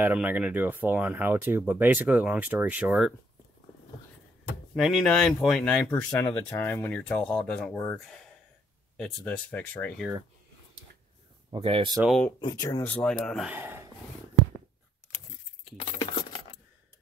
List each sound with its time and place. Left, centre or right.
0.0 s speech: centre
4.7 s speech: centre
11.5 s speech: right
12.0 s speech: centre
12.4 s speech: centre
16.0 s keys jangling: centre